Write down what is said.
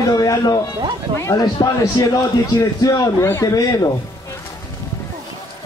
Dove hanno alle spalle sì e no 10 lezioni, anche meno.